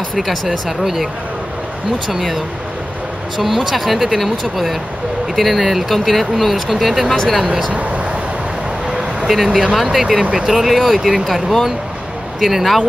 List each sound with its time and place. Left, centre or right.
0.2 s speech: centre
2.1 s speech: centre
7.7 s speech: right
9.3 s speech: centre